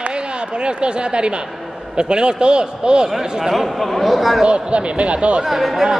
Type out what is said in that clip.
Venga, poneros todos en la tarima. Los ponemos todos, todos. Eso está bien. Todos, tú también, venga, todos.